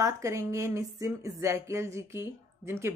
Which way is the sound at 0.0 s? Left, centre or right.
Right.